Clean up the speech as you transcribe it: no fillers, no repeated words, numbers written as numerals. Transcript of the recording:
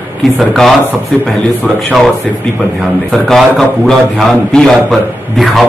कि सरकार सबसे पहले सुरक्षा और सेफ्टी पर ध्यान दे। सरकार का पूरा ध्यान पीआर पर, दिखावा।